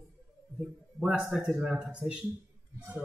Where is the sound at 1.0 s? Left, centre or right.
Centre.